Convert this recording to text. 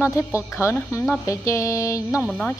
Nó thấy bộ khở nó bé chê nó một nó.